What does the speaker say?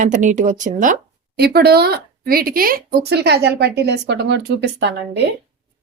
ఎంత నీట్గా వచ్చిందో. ఇప్పుడు వీటికి ఉక్సులు కాజాలు పట్టీలు వేసుకోవడం కూడా చూపిస్తానండి.